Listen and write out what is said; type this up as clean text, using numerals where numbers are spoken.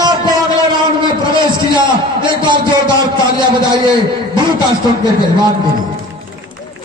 आपको अगले राउंड में प्रवेश किया। एक बार जोरदार तालियां बजाइए ब्लू कास्टूम के पहलवान के लिए।